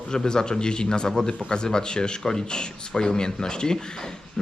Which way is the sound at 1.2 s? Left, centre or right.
Centre.